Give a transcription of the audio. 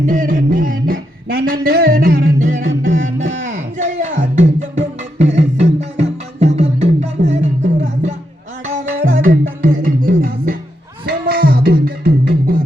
நன்னே நானே நன்னா. ஜெயா நெஞ்சம் பொண்ணுக்கு சந்தனம் மஞ்சள் கிட்ட நெருங்கு ராசா, அடவேட கிட்ட நெருங்கு ராசா, சும்மா பஞ்ச.